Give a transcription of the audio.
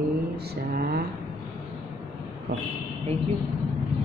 વૈશાખ. થઈ ગયું.